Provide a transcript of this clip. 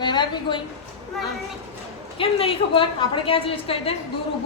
Where are we going? કેમ નહીં ખબર? આપણે ક્યાં જઈશ કહી દે, દૂર.